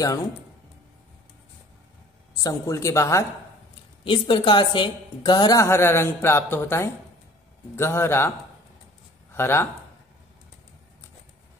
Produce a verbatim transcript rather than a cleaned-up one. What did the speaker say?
अणु संकुल के बाहर। इस प्रकार से गहरा हरा रंग प्राप्त होता है, गहरा हरा।